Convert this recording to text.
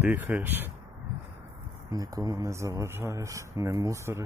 Дихаєш, нікому не заважаєш, не мусориш.